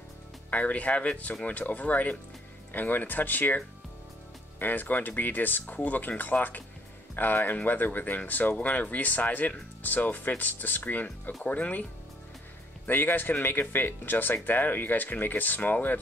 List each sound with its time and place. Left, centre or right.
0.5 s speech: left
12.8 s speech: left